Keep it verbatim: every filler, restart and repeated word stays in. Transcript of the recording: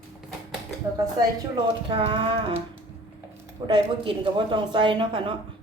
แล้วก็ใส่ชูรสค่ะ ผู้ใดบ่กินก็บ่ต้องใส่เนาะค่ะเนาะ